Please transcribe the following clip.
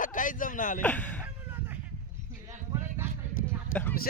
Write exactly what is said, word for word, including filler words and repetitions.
काहीच जमना आले.